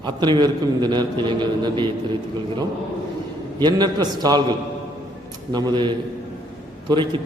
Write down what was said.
அத்தனை பேருக்கும் இந்த நேரத்தில் எங்களது நன்றியை தெரிவித்துக் கொள்கிறோம். எண்ணற்ற ஸ்டால்கள் நமது துறைக்கு.